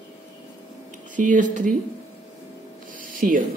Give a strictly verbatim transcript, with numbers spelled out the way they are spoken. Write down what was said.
C H three C L.